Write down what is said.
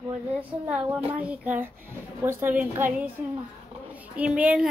Por eso el agua mágica cuesta bien carísima. Y miren.